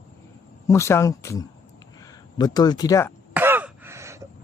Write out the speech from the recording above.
Musang King. Betul tidak?